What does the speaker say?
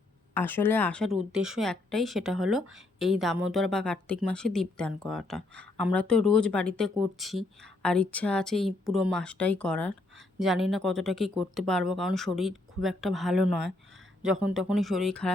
আসলে আসার উদ্দেশ্য একটাই, সেটা হলো এই দামোদর বা কার্তিক মাসে দীপদান করাটা। আমরা তো রোজ বাড়িতে করছি, আর ইচ্ছা আছে এই পুরো মাসটাই করার। জানি না কতটা কি করতে পারবো, কারণ শরীর খুব একটা ভালো নয়, যখন তখনই শরীর খারাপ।